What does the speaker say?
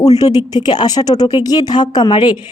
উল্টো দিক থেকে আসা টোটোকে গিয়ে ধাক্কা মারে।